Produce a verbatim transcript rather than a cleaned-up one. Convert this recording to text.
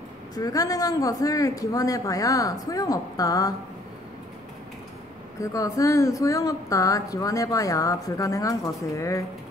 불가능한 것을 기원해봐야 소용없다. 그것은 소용없다. 기원해봐야 불가능한 것을.